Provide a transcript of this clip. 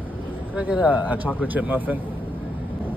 Can I get a chocolate chip muffin?